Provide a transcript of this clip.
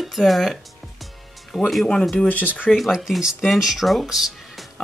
That what you want to do is just create like these thin strokes.